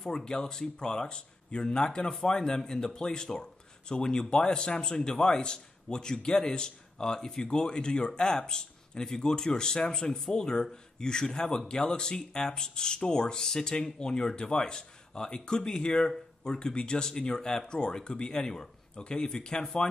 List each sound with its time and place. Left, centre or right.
0.2 s a man's voice: centre